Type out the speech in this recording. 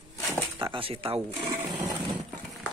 Tak kasih tahu.